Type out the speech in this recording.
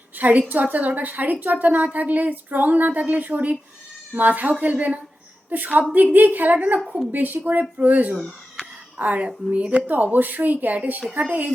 শারীরিক চর্চা দরকার। শারীরিক চর্চা না থাকলে, স্ট্রং না থাকলে শরীর, মাথাও খেলবে না। তো সব দিক দিয়েই খেলাটা না খুব বেশি করে প্রয়োজন। আর মেয়েদের তো অবশ্যই ক্যারাটে শেখাটা এই।